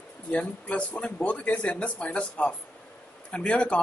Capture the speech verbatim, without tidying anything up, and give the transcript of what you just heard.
N plus one. In both the cases n is minus half, and we have a